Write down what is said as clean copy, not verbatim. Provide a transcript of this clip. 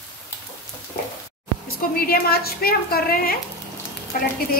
इसको मीडियम आंच पे हम कर रहे हैं। पलट के देख।